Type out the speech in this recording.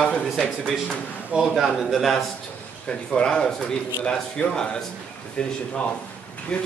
After this exhibition, all done in the last 24 hours or even the last few hours to finish it off.